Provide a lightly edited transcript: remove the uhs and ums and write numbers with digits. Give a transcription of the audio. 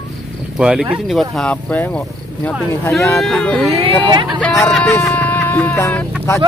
Balik sini nyekot HP kok nyotingi Hayati kok artis bintang.